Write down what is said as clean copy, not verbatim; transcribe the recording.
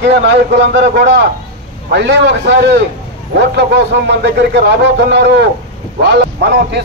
నాయకులందరూ కూడా మళ్ళీ ఒకసారి ఓట్ల కోసం మన దగ్గరికి రాబోతున్నారు. వాళ్ళ మనం.